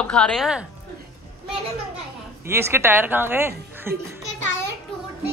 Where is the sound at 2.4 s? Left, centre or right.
Centre.